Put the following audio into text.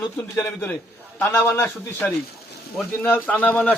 নতুন ডিজাইনের ভিতরে তানাবানা সুতির শাড়ি, অরিজিনাল তানাবানা।